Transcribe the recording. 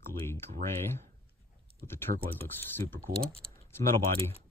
Gray with the turquoise looks super cool. It's a metal body.